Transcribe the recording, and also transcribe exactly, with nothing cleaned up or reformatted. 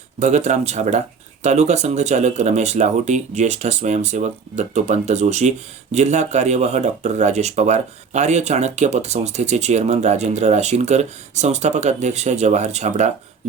भगतराम छाबडा, तालुका संघचालक रमेश लाहोटी, ज्येष्ठ स्वयंसेवक दत्तोपंत जोशी, जिल्हा कार्यवाह डॉक्टर राजेश पवार, आर्य चाणक्य पतसंस्थेचे चेअरमन राजेंद्र राशीनकर, संस्थापक अध्यक्ष जवाहर छाबडा.